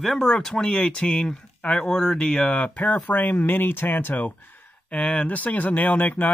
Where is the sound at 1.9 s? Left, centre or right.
Centre.